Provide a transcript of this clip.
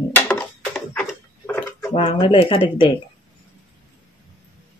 วางไว้เลยค่ะเด็กๆ